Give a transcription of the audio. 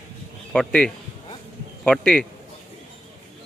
40 40।